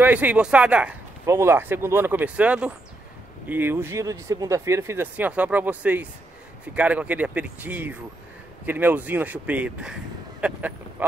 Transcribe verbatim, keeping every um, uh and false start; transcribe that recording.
Então é isso aí, moçada. Vamos lá, segundo ano começando. E o giro de segunda-feira eu fiz assim, ó, só pra vocês ficarem com aquele aperitivo, aquele melzinho na chupeta.